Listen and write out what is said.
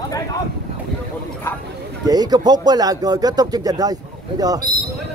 Chỉ có Phúc mới là người kết thúc chương trình thôi, thấy chưa?